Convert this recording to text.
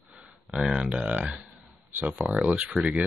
And so far it looks pretty good.